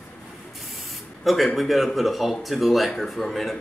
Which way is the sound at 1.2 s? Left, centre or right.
Centre.